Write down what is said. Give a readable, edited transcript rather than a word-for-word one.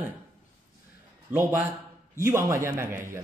老板1万块钱卖给人家。